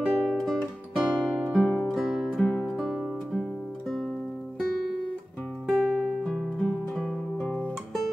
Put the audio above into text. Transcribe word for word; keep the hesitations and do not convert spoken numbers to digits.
(no speech)